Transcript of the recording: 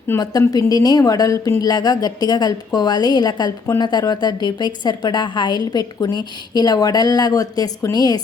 మొత్తం పిండిని వడల పిండిలాగా గట్టిగా కలుపుకోవాలి. ఇలా కలుపుకున్న తర్వాత డీప్ ఫ్రైకి సరిపడా ఆయిల్ పెట్టుకుని ఇలా వడల్లాగా ఒత్తేసుకుని.